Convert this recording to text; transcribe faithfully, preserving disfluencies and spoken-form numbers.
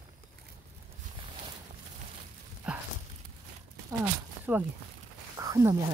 아, 아, 수박이 큰 놈이 하나.